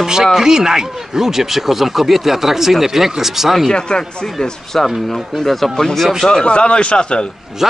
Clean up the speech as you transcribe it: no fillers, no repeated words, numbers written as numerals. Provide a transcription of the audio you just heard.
Przeklinaj! Ludzie przychodzą, kobiety atrakcyjne, piękne, z psami. Jakie atrakcyjne z psami, no kurde, co policja To za Neuchâtel.